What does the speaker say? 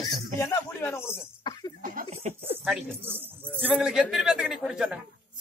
என்ன கூலி வேணும் உங்களுக்கு? இவங்களுக்கு எத்தனை பேத்துக்கு நீ குறி சொன்ன?